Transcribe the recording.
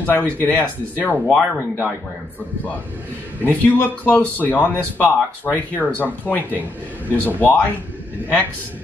I always get asked, is there a wiring diagram for the plug? And if you look closely on this box right here as I'm pointing, there's a Y, an X,